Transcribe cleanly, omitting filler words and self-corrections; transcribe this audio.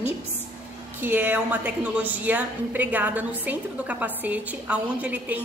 MIPS, que é uma tecnologia empregada no centro do capacete, aonde ele tem